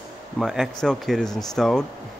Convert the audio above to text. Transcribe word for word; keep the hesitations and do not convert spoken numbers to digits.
My X L kit is installed.